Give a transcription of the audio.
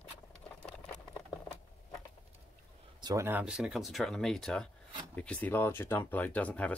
So right now I'm just going to concentrate on the meter because the larger dump load doesn't have a